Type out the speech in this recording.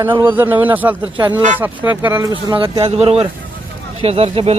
चॅनलवर जर नवीन असाल तर चॅनलला सबस्क्राईब करायला विसरू नका. त्याचबरोबर शेजारच्या बेल.